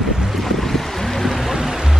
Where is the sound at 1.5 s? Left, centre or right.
Centre.